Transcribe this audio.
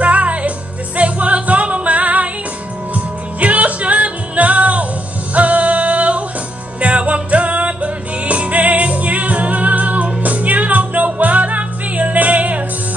Right to say what's on my mind. You should know. Oh, now I'm done believing you. You don't know what I'm feeling.